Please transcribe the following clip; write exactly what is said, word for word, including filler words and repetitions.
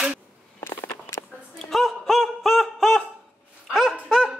Ha, ha, ha, ha.